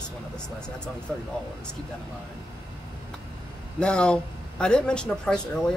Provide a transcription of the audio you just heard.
One of the Sleds, and that's only $30. Keep that in mind. Now, I didn't mention the price earlier.